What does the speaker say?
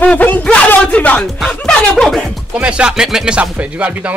Pou m gade w Dival. M pa gen pwoblèm. Kòmè sa, men sa pou fè. Dival pitan.